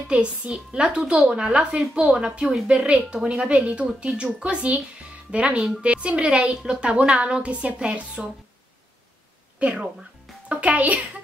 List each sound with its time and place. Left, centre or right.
0.1 s a woman's voice: right
8.2 s speech: centre
9.6 s a child's voice: right